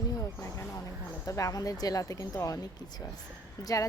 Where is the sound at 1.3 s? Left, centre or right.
Left.